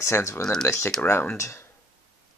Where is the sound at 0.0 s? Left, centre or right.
Left.